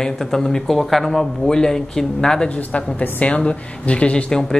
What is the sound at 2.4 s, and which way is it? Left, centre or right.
A woman's voice, left.